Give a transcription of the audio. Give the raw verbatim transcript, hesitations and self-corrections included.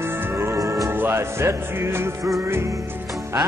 So I set you free.